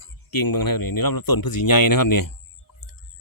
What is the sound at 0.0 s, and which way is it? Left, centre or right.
Speech, left.